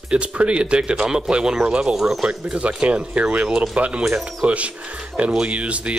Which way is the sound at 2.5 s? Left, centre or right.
Right.